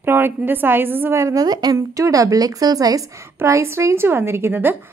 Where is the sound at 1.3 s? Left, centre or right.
Right.